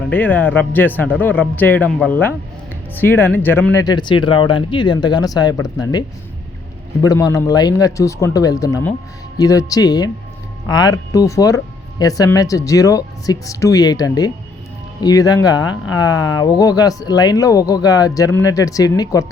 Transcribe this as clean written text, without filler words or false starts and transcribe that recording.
Rub చేస్తుంటారు. Rub చేయడం వల్ల సీడ్ అని జర్మినేటెడ్ సీడ్ రావడానికి ఇది ఎంతగానో సహాయపడుతుందండి. ఇప్పుడు మనం లైన్గా చూసుకుంటూ వెళ్తున్నాము. ఇది వచ్చి R24 SMH 0628 అండి. ఈ విధంగా ఒక్కొక్క లైన్లో ఒక్కొక్క జర్మినేటెడ్ సీడ్ని కొత్త.